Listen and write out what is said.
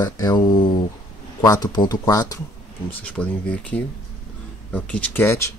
É o 4.4, como vocês podem ver aqui. É o KitKat.